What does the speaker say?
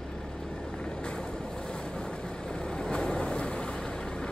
(no speech)